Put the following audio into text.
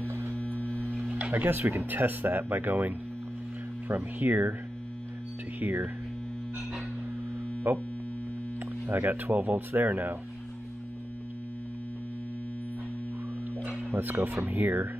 I guess we can test that by going from here to here. Oh, I got 12 volts there now. Let's go from here.